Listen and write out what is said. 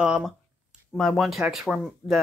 My one tax form